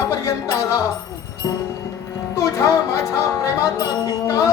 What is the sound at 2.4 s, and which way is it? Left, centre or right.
Music, left.